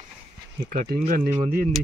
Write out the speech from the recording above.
एह् कटिंग करनी पौंदी इं'दी।